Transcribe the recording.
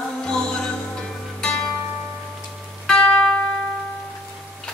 Amor.